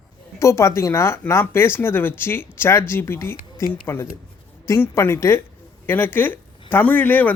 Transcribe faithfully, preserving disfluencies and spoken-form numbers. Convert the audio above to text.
இப்போது பார்த்தீங்கன்னா நான் பேசினதை வச்சு chat GPT think பண்ணுது. திங்க் பண்ணிவிட்டு எனக்கு தமிழிலே வந்து.